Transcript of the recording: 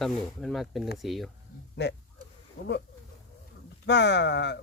ซ้ำนี่มันมาเป็นจังสีอยู่ เนี่ย ว่า